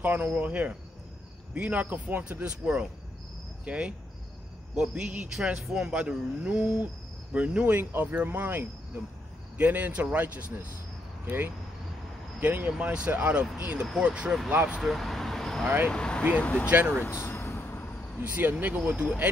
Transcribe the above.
Carnal world here. Be not conformed to this world, okay? But be ye transformed by the renewing of your mind. Getting into righteousness, okay? Getting your mindset out of eating the pork, shrimp, lobster, all right? Being degenerates. You see, a nigga will do